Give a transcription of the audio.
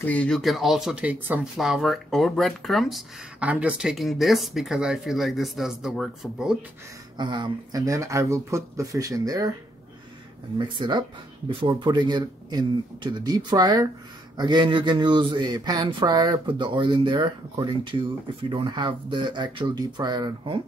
You can also take some flour or breadcrumbs. I'm just taking this because I feel like this does the work for both. And then I will put the fish in there and mix it up before putting it into the deep fryer. Again, you can use a pan fryer, put the oil in there according to if you don't have the actual deep fryer at home.